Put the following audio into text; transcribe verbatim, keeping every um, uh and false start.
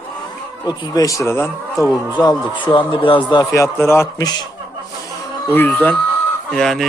otuz beş liradan tavuğumuzu aldık. Şu anda biraz daha fiyatları artmış. O yüzden yani.